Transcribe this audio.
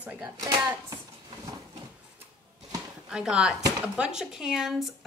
So I got that. I got a bunch of cans